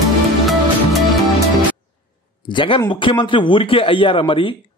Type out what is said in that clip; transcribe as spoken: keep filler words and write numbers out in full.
జగన్ ముఖ్యమంత్రి ఊరికే అయ్యారా మరి?